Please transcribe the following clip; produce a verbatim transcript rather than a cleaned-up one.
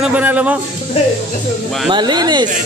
Ano panalo mo? Malinis.